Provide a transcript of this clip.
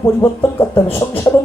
পরিবর্তন করতে হবে, সংশোধন।